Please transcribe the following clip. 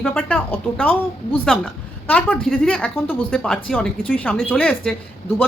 ব্যাপারটা অতটাও বুঝতাম না। তারপর ধীরে ধীরে এখন তো বুঝতে পারছি, অনেক কিছুই সামনে চলে এসছে। 2